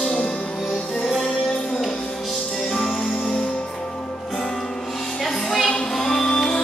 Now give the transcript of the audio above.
Step swing.